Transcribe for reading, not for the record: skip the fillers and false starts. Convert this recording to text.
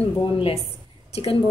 Boneless. Chicken.